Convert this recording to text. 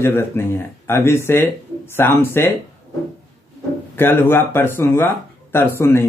जरूरत नहीं है। अभी से शाम से कल हुआ, परसों हुआ, तरसों नहीं।